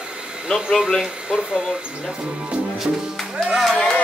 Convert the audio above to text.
No problem, por favor.